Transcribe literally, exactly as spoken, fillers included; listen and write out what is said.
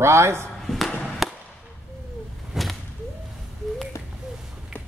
Rise.